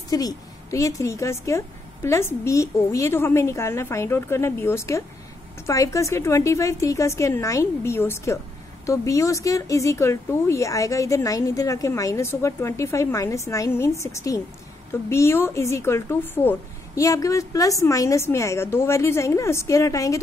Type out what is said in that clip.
3, तो ये 3 का square plus BO, ये तो हमें निकालना, फाइंड आउट करना, BO square, 5 का स्क्वायर 25, 3 का square 9, BO square. तो BO square is equal to ये आएगा इधर 9, इधर आके माइनस होगा, 25 minus 9 mean 16, तो BO is equal to 4। ये आपके पास प्लस माइनस में आएगा, दो वैल्यूज आएंगे ना, स्क्वायर हटाएंगे।